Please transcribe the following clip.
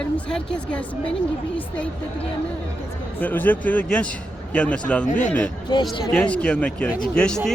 Herkes gelsin. Benim gibi isteyip de dileyen herkes gelsin. Ve özellikle de genç gelmesi lazım, değil mi? Genç gelmek gerekiyor. Genç değil.